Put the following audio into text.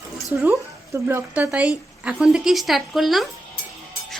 শুরু। তো ব্লগটা তাই এখন থেকেই স্টার্ট করলাম।